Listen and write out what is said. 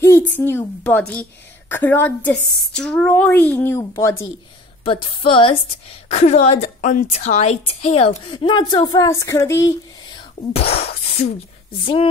Hate new body. Crud destroy new body. But first, Crud untie tail. Not so fast, Cruddy. Zing.